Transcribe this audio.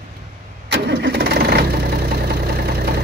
(no speech)